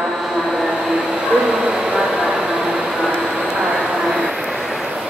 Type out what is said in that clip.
Nádráží.